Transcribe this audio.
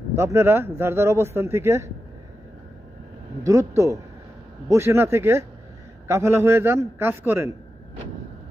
তো আপনারা যার যার অবস্থান থেকে দূরত্ব বসে না থেকে কাফেলা হয়ে যান, কাজ করেন।